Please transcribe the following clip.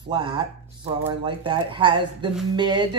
Flat, so I like that. It has the mid.